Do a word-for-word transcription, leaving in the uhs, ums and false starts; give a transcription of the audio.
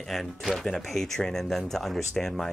And to have been a patron and then to understand my